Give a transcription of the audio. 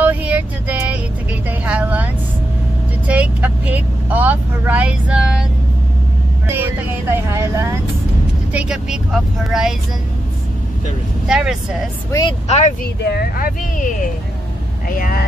Here today in Tagaytay Highlands to take a peek of Horizon. Tagaytay Highlands to take a peek of Horizon Terraces with RV there. RV! Ayan.